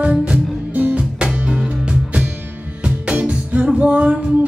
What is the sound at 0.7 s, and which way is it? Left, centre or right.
Music, right.